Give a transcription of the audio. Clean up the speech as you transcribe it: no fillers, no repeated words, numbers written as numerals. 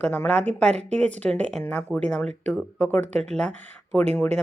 നമ്മളാദ്യം പരട്ടി വെച്ചിട്ടുണ്ട്, എന്നാൽ കൂടി നമ്മൾ ഇട്ട് ഇപ്പോൾ കൊടുത്തിട്ടുള്ള പൊടിയും കൂടി.